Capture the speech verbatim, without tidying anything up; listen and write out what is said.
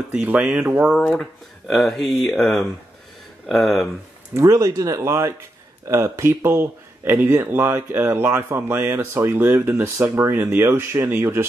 The land world. Uh, he um, um, really didn't like uh, people, and he didn't like uh, life on land, so he lived in the submarine in the ocean. And he'll just